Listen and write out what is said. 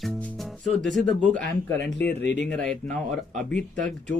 So this is the book I am currently reading right now, और अभी तक जो